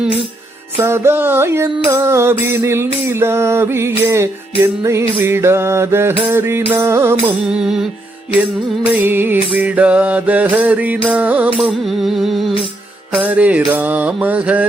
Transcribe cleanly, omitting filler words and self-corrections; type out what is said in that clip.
சதா என் நாவினில் நிலாவியே என்னை விடாத ஹரிநாமம், என்னை விடாத ஹரிநாமம். ஹரே ராம.